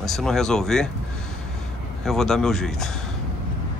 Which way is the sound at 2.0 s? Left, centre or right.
Centre.